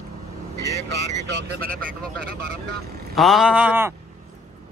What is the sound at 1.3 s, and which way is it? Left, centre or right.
Speech, right.